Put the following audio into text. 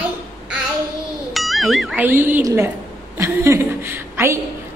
ஐ ஐ இல்லை, ஐ.